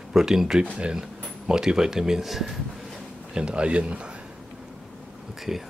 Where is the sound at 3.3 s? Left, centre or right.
Right.